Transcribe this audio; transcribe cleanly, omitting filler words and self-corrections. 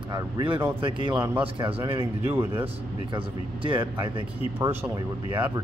I really don't think Elon Musk has anything to do with this, because if he did, I think he personally would be advertising.